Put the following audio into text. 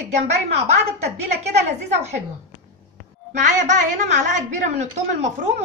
الجمبري مع بعض بتتبيله كده لذيذة وحلوه. معايا بقى هنا معلقه كبيرة من الثوم المفروم.